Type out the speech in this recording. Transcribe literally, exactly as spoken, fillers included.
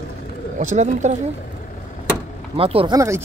Ochiladimi bu tarafi? Motor qanaqa?